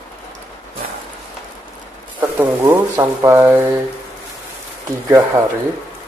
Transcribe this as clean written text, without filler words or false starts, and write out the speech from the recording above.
Nah, kita tunggu sampai 3 hari.